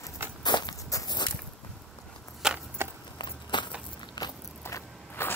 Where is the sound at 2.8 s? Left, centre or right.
Right.